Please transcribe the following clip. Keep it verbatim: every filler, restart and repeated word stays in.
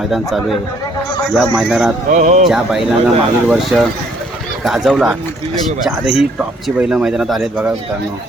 मैदान चालू आहे. या मैदानात ज्या बैलानं मागील वर्ष गाजवला, अशी चारही टॉपची बैलं मैदानात आलेत. बघा मित्रांनो.